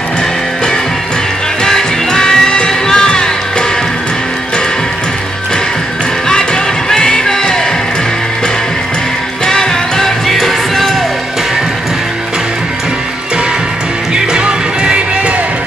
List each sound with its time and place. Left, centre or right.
1.6 s music: centre
6.2 s music: centre
9.5 s music: centre
14.1 s music: centre